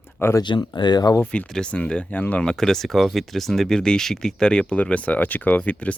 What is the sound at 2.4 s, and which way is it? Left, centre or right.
Speech, centre.